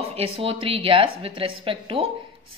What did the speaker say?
SO3 gas with respect to